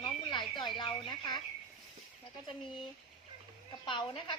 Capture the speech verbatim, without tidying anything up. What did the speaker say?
น้องบุญหลายจ่อยเรานะคะ แล้วก็จะมี กระเป๋านะคะ